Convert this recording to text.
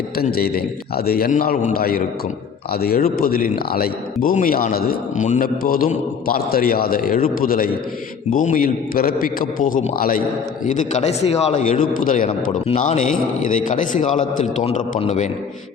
திட்டஞ்செய்தேன். அது என்னால் உண்டாயிருக்கும். அது எழுப்புதலின் அலை. பூமியானது முன்னெப்போதும் பார்த்தறியாத எழுப்புதலை பூமியில் பிறப்பிக்கப் போகும் அலை. இது கடைசி கால எழுப்புதல் எனப்படும். நானே இதை கடைசி காலத்தில் தோன்ற பண்ணுவேன்.